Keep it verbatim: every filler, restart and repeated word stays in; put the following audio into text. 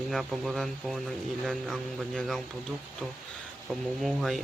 Pinapaboran po ng ilan ang banyagang produkto, pamumuhay.